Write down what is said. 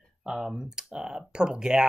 Purple gas.